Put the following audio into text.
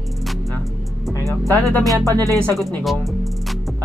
Na, ayun, sana damihan pa nila yung sagot ni Kong.